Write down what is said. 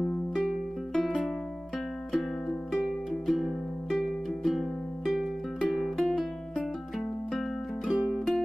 (no speech)